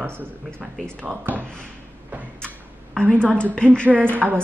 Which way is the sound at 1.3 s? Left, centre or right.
Right.